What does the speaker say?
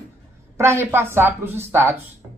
para repassar para os estados.